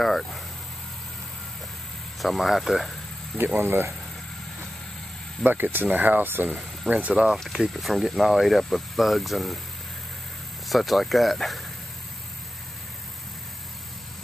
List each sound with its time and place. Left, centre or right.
0.0 s speech: centre
2.2 s speech: centre
3.5 s speech: right
5.4 s speech: right
7.2 s speech: centre
10.7 s speech: centre